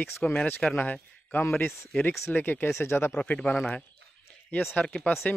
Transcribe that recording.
Risk को manage करना है, कम रिस्क लेके कैसे ज़्यादा प्रॉफिट बनाना है, ये सर के पास ही।